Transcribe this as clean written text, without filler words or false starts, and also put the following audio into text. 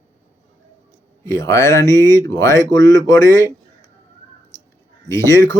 এই হয়রানির ভয় করলে পরে নিজের।